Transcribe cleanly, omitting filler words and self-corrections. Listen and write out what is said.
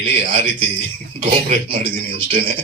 ಹೇಳಿ ಆ ರೀತಿ ಕೋಆಪರೇಟ್ ಮಾಡಿದ್ದೀನಿ ಅಷ್ಟೇನೆ.